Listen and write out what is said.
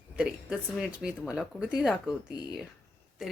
तर एकच मिनिट, मी तुम्हाला कुर्ती दाखवती. तर.